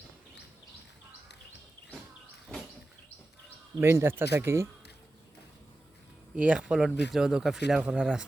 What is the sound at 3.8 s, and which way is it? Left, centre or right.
Speech, right.